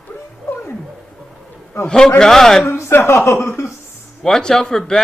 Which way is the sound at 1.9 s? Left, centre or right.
Centre.